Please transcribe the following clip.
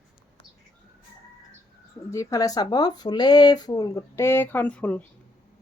যিফালে চাব ফুলেই ফুল, গোটেইখন ফুল।